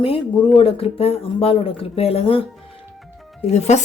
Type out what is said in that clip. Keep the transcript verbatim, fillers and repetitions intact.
குருவோட கிருப்பை, அம்பாளோட கிருப்பையில தான் இது ஃபஸ்ட்.